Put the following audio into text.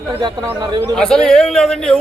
అసలు ఏం లేదండి.